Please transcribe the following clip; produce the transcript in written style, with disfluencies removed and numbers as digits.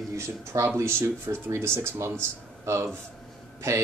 You should probably shoot for 3 to 6 months of pay.